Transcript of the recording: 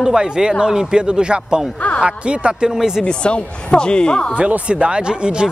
Mundo vai ver na Olimpíada do Japão. Aqui está tendo uma exibição de velocidade e de